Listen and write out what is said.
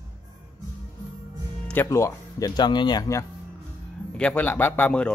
Chép lụa dành cho nghe nhạc nha. Ghép với lại bát 30 độ.